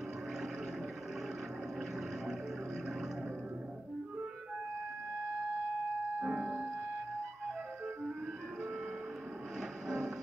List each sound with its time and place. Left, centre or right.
6.1 s music: right
9.6 s music: centre